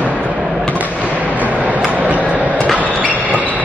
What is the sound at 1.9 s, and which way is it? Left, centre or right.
Vehicle, right.